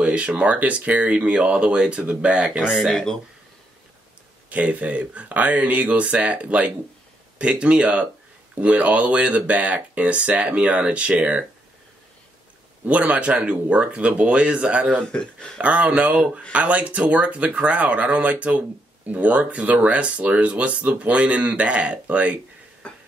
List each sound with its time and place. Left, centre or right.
0.0 s speech: right
2.7 s speech: centre
4.5 s speech: right
12.8 s speech: right
15.0 s speech: centre
15.6 s speech: right
22.8 s a sound: left